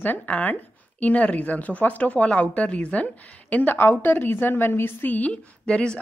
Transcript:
And inner region. So first of all, outer region. In the outer region, when we see, there is